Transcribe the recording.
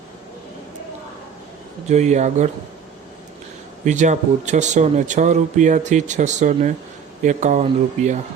જોઈએ આગળ. વિજાપુર 606 રૂપિયાથી 651 રૂપિયા.